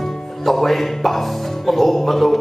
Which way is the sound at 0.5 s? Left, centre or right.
Centre.